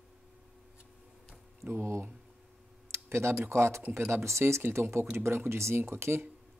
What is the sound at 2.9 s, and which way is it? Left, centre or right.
Tick-tock, right.